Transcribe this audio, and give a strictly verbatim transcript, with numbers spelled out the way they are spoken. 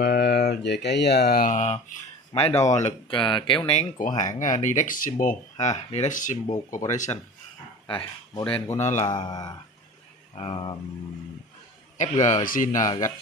Về cái uh, máy đo lực uh, kéo nén của hãng uh, Nidec Symbol ha, Nidec Symbol Corporation. À, model của nó là uh, ép giê giê en gạch.